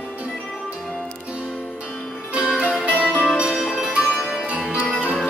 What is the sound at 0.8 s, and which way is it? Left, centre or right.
Music, centre.